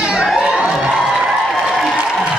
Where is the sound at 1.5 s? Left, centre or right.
Centre.